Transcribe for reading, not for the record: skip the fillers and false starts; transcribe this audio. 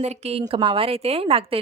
అందరికీ. ఇంకా మా వారైతే నాకు.